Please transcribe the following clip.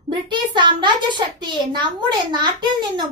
British സാമ്രാജ്യ ശക്തിയെ നമ്മുടെ നാട്ടിൽ നിന്നും